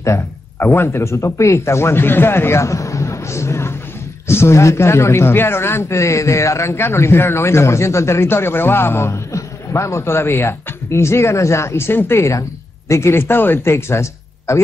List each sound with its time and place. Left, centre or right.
0.6 s a man's voice: left